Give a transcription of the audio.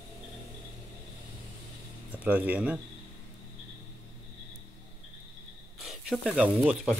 Dá pra ver, né? Deixa eu pegar um outro para